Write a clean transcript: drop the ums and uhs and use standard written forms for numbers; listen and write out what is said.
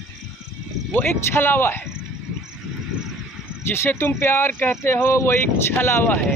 वो एक छलावा है। जिसे तुम प्यार कहते हो वो एक छलावा है।